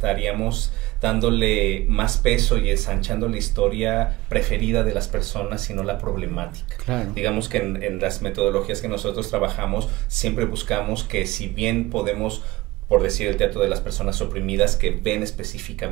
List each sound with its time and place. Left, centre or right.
0.0 s speech: centre